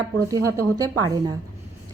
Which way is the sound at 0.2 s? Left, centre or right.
Centre.